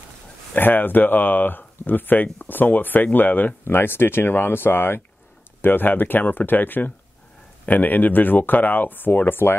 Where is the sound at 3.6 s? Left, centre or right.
Left.